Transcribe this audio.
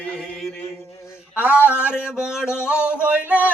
রে। আর বড় হইলে।